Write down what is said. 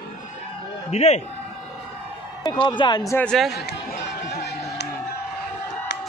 दिने कब्जा हान्छ चाहिँ।